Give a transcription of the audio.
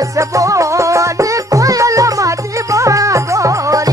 से बोली कोयल माती बागोरी।